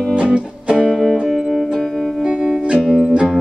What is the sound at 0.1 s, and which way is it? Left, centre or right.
Music, right.